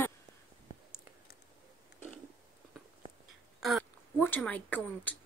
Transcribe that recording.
What am I going to